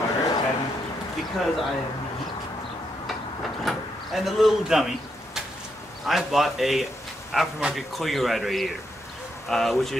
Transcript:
And because I am me and a little dummy, I bought a aftermarket Koyorad radiator, which